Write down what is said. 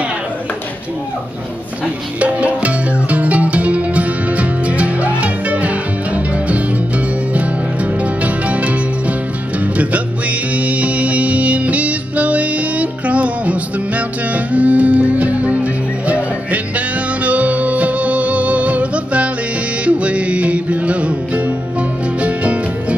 The wind is blowing across the mountain and down o'er the valley way below.